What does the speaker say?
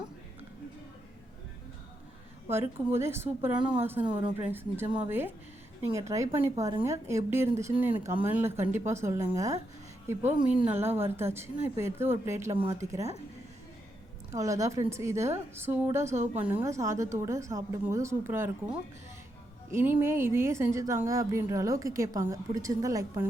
வறுக்கும் போதே சூப்பரான வாசனை வரும் ஃப்ரெண்ட்ஸ். நிஜமாகவே நீங்கள் ட்ரை பண்ணி பாருங்கள். எப்படி இருந்துச்சுன்னு எனக்கு கமெண்டில் கண்டிப்பாக சொல்லுங்கள். இப்போது மீன் நல்லா வறுத்தாச்சு. நான் இப்போ எடுத்து ஒரு பிளேட்டில் மாற்றிக்கிறேன். அவ்வளோதான் ஃப்ரெண்ட்ஸ். இதை சூடாக சர்வ் பண்ணுங்கள். சாதத்தோடு சாப்பிடும்போது சூப்பராக இருக்கும். இனிமேல் இதையே செஞ்சு தாங்க அப்படின்ற அளவுக்கு கேட்பாங்க. பிடிச்சிருந்தா லைக் பண்ணுங்கள்.